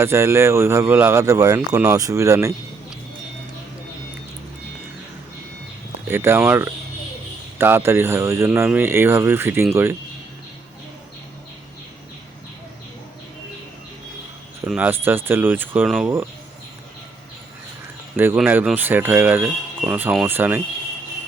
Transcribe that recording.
চাইলে ওইভাবেও লাগাতে পারেন, কোনো অসুবিধা নেই। এটা আমার তাড়াতাড়ি হয়, ওই জন্য আমি এইভাবেই ফিটিং করি। আস্তে আস্তে লুজ করে নেবো। দেখুন একদম সেট হয়ে গেছে, কোনো সমস্যা নেই।